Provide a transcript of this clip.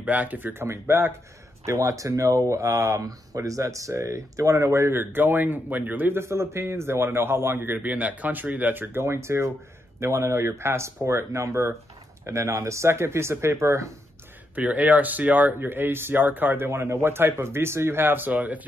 Back if you're coming back. They want to know, what does that say? They want to know where you're going when you leave the Philippines. They want to know how long you're going to be in that country that you're going to. They want to know your passport number. And then on the second piece of paper, for your ARCR, your ACR card, they want to know what type of visa you have. So if